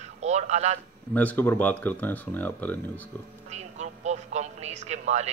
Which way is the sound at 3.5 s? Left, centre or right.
Right.